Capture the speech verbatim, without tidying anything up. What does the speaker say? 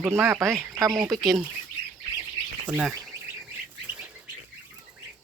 บุญมาไปพาหมูไปกิน คนน่ะ